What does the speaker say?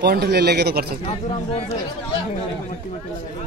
Point ले लेके तो कर सकते।